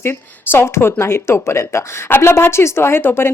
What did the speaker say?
Soft होत नाही तोपर्यंत. आपला भात शिजतो आहे तोपर्यंत.